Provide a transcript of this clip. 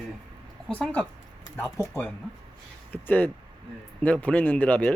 코상갑 나포 거였나? 그때 네. 내가 보냈는데 라벨.